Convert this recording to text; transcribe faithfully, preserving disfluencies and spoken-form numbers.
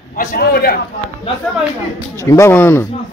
Kimba mwana.